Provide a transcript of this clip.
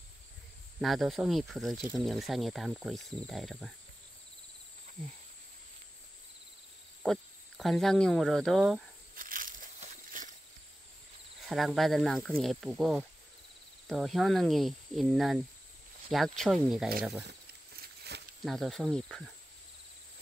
나도 송이풀을 지금 영상에 담고 있습니다, 여러분. 예. 꽃 관상용으로도 사랑받을 만큼 예쁘고 또 효능이 있는 약초입니다, 여러분. 나도 송이풀.